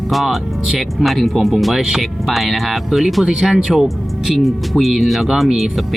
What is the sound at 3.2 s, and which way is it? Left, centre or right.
Speech, right.